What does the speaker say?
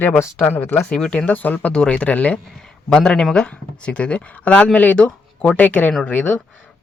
Bus stand ಐತಲ್ಲ, CBTಯಿಂದ ಸ್ವಲ್ಪ ದೂರ ಐತ್ರಿ. ಅಲ್ಲೇ ಬಂದರೆ ನಿಮಗೆ ಸಿಗ್ತೈತಿ. ಅದಾದಮೇಲೆ ಇದು ಕೋಟೆ ಕೆರೆ ನೋಡ್ರಿ ಇದು.